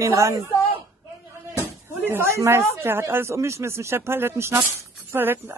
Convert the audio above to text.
Den ran. Der hat alles umgeschmissen. Schepppaletten, Schnapspaletten.